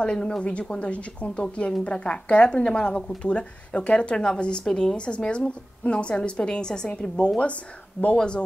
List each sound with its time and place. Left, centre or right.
0.0 s speech: centre
1.4 s a woman's voice: centre
1.9 s a woman's voice: left
8.0 s speech: left